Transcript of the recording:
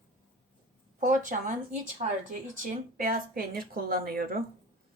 Poğaçamın iç harcı için beyaz peynir kullanıyorum.